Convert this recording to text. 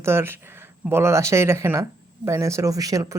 তো আর বলার আশাই রাখে না। বাইন্যান্সের অফিসিয়াল।